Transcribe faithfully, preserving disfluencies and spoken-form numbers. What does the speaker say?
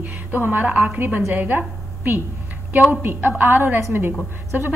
तो हमारा आखिरी बन जाएगा P, Q T. अब आर और एस में देखो, सबसे पहले।